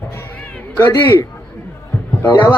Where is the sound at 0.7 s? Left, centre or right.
Left.